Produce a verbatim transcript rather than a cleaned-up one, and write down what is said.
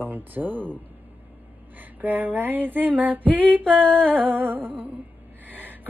Gonna do? Grand Rising, my people.